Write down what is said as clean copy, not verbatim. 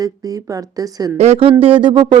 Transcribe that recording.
দেখতেই পারতেছেন। এখন দিয়ে দেব।